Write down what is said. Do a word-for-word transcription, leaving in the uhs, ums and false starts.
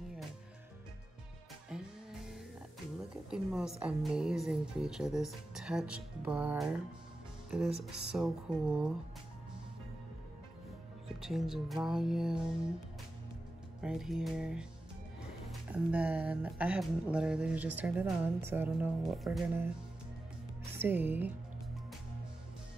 Here. And look at the most amazing feature, this touch bar. It is so cool. You can change the volume right here. And then I haven't literally just turned it on, so I don't know what we're gonna see.